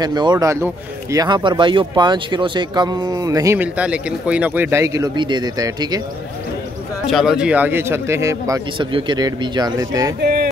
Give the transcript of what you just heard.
में और डाल दूँ। यहाँ पर भाइयों 5 किलो से कम नहीं मिलता, लेकिन कोई ना कोई 2.5 किलो भी दे देता है, ठीक है। चलो जी आगे चलते हैं, बाकी सब्जियों के रेट भी जान लेते हैं।